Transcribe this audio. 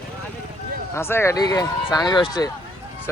असं आहे का? ठीक आहे, चांगली गोष्ट आहे.